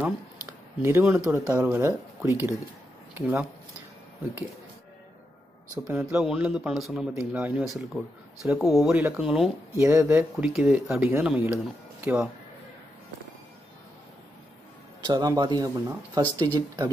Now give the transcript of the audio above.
நிறுவனத்தோட தகவலை குறிக்கிறது. ஓகேங்களா? ஓகே. ஸோ இப்போ இந்த இடத்துல 1லேருந்து 12 சொன்னோம் பார்த்தீங்களா, யூனிவர்சல் கோட். சிலருக்கு ஒவ்வொரு இலக்கங்களும் எதை எதை குறிக்குது அப்படிங்கிறத நம்ம எழுதணும். ஓகேவா? ஸோ அதான் பார்த்தீங்க அப்படின்னா ஃபஸ்ட் டிஜிட்.